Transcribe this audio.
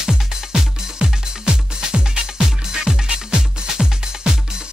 (no speech)